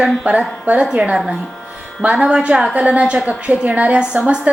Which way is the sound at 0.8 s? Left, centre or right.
Centre.